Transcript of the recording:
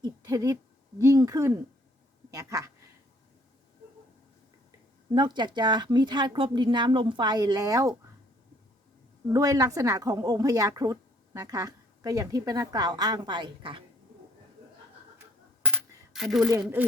อิทธิฤทธิ์ยิ่งขึ้น เนี่ยค่ะ นอกจากจะมีธาตุครบดินน้ำลมไฟแล้ว ด้วยลักษณะขององค์พญาครุฑนะคะ ก็อย่างที่ป้านากล่าวอ้างไปค่ะ มาดูเหรียญอื่น